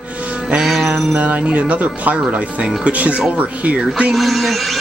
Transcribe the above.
And then I need another pirate, I think, which is over here. Ding!